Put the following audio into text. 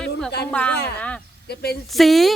เปลือกบางๆอะนะ จะเป็น สี